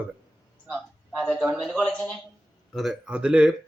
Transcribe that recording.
ആ, അതെ, government college തന്നെ. അതെ, അതില്.